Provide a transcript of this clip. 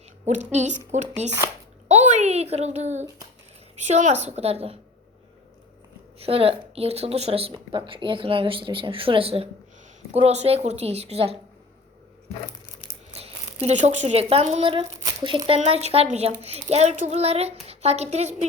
Kurtis, Kurtis. Oy, kırıldı. Bir şey olmaz o kadar da. Şöyle yırtıldı şurası. Bak, yakından göstereyim sana. Şurası. Gross ve Kurtis. Güzel. Video çok sürecek. Ben bunları poşetlerinden çıkarmayacağım. Diğer YouTuber'ları fark ettiniz.